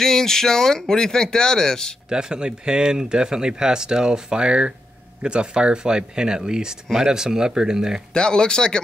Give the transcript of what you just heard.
Genes showing. What do you think that is? Definitely pin, definitely pastel, fire. I think it's a firefly pin at least. Might have some leopard in there. That looks like it